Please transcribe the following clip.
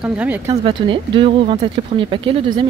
50 grammes, il y a 15 bâtonnets, 2,27 € le premier paquet, le deuxième